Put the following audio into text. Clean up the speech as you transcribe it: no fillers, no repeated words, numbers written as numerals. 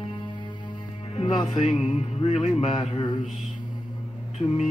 Nothing really matters to me.